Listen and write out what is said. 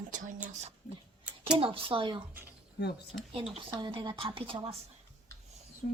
저 녀석. 걔는 없어요. 왜 없어? 얘는 없어요. 내가 다 빚어봤어요.